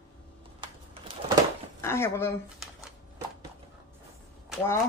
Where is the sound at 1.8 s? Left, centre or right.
Centre.